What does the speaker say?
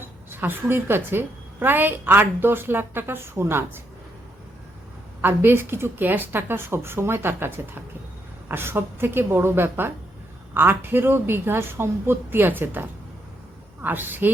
শাশুড়ির কাছে প্রায় 8-10 লাখ টাকা সোনা আছে, আর বেশ কিছু ক্যাশ টাকা সবসময় তার কাছে থাকে। আর সব থেকে বড় ব্যাপার, 18 বিঘা সম্পত্তি আছে তার। আর সেই